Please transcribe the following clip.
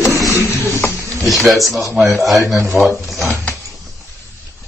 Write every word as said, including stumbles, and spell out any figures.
Ich werde es nochmal in eigenen Worten sagen.